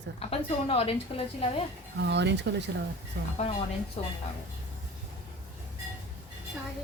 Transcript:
आपण सोंड ऑरेंज कलरची लावूया. हां, ऑरेंज कलरची लावा सोंड. आपण ऑरेंज सोंड लावूया. सॉरी.